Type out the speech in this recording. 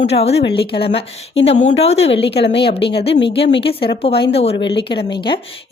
மூன்றாவது வெள்ளிக்கிழமை. இந்த மூன்றாவது வெள்ளிக்கிழமை அப்படிங்கிறது மிக மிக சிறப்பு வாய்ந்த ஒரு வெள்ளிக்கிழமைங்க.